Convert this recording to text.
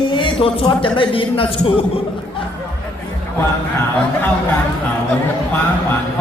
ທົດສອບຈັ່ງໄດ້ຫຼິ້ນນະສູ. กวางขาวเข้ากลางเขา คว้าขวาน